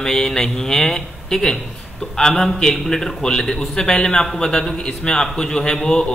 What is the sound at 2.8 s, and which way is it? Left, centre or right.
A man's voice, centre.